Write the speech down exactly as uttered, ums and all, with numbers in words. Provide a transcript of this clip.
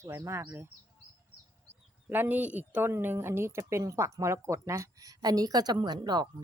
สวยมากเลย แล้วนี่อีกต้นหนึ่งอันนี้จะเป็นกวักมรกตนะ อันนี้ก็จะเหมือนดอก